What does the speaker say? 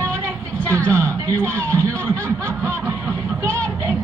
Ahora es techada. Techada. Qué bueno, qué bueno. Corte.